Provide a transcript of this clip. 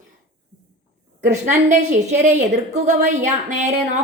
കൃഷ്ണന്റെ ശിഷ്യരെ എതിർക്കുക വയ്യ, നേരെ.